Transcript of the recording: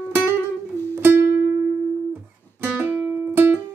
(no speech)